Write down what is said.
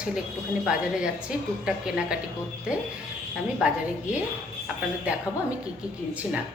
ছেলে একটুখানি বাজারে যাচ্ছি টুকটাক কেনাকাটি করতে। আমি বাজারে গিয়ে আপনাদের দেখাবো আমি কি কি কিনছি না।